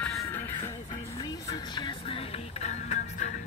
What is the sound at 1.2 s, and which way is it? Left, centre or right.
Music, centre.